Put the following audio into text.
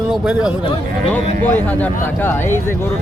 90,000 টাকা। এই যে গরু।